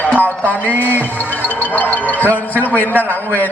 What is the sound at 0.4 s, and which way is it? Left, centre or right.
A man's voice, left.